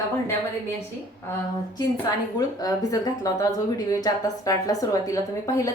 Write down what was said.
भांड्यामध्ये मी अशी चिंच आणि गुळ भिजत घातला होता, जो व्हिडिओच्या आता स्टार्टला सुरुवातीला तुम्ही पाहिलं.